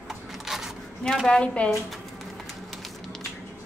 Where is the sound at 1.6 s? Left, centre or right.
Left.